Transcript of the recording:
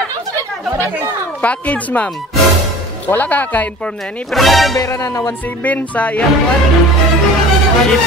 Package, ma'am. Wala ka ka-inform na ini pero nasa bera na na 17 sa iyang kuan.